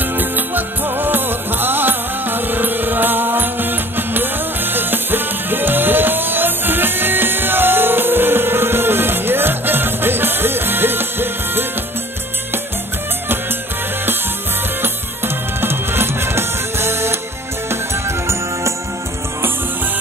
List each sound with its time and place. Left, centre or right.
0.0 s music: right
14.8 s music: right